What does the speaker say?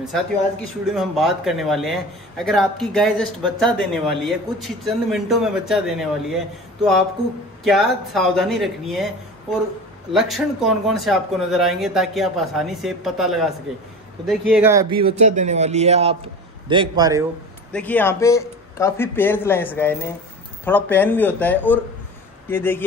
साथियों, आज की वीडियो में हम बात करने वाले हैं, अगर आपकी गाय जस्ट बच्चा देने वाली है, कुछ ही चंद मिनटों में बच्चा देने वाली है, तो आपको क्या सावधानी रखनी है और लक्षण कौन कौन से आपको नजर आएंगे ताकि आप आसानी से पता लगा सके। तो देखिएगा, अभी बच्चा देने वाली है, आप देख पा रहे हो। देखिए यहाँ पे काफ़ी पैर चलाए इस गाय ने, थोड़ा पेन भी होता है। और ये देखिए।